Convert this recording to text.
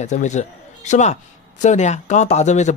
这位置是吧？这个点刚打这位置。